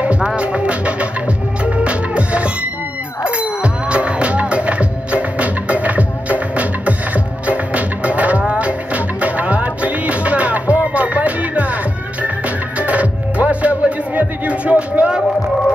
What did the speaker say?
Надо познакомиться. Отлично! Хома, Полина! Ваши аплодисменты девчонкам!